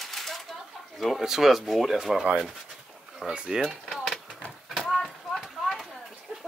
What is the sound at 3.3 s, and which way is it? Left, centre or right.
Speech, right.